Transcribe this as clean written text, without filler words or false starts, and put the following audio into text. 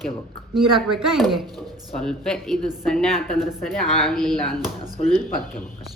ಹಾಕ್ಕೋಬೇಕು. ನೀರ್ ಹಾಕ್ಬೇಕಾ ಹೆಂಗೆ? ಸ್ವಲ್ಪ ಇದು ಸಣ್ಣ ಆತಂದ್ರೆ ಸರಿ, ಆಗಲಿಲ್ಲ ಅಂತ ಸ್ವಲ್ಪ ಹಾಕ್ಕೋಬೇಕು.